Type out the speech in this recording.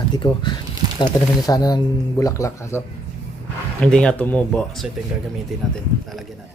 Ate ko, tataniman niya sana ng bulaklak kaso hindi nga tumubo. So ito yung gagamitin natin. Lalagyan natin.